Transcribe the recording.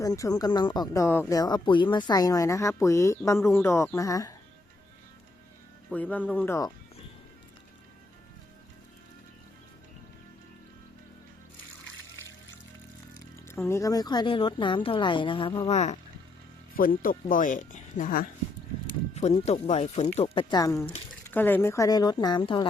ชวนชมกำลังออกดอก เดี๋ยวเอาปุ๋ยมาใส่หน่อยนะคะ ปุ๋ยบำรุงดอกนะคะ ปุ๋ยบำรุงดอก ตรงนี้ก็ไม่ค่อยได้รดน้ำเท่าไหร่นะคะ เพราะว่า ฝนตกบ่อยนะคะ ฝนตกบ่อย ฝนตกประจำก็เลยไม่ค่อยได้รดน้ำเท่าไหร่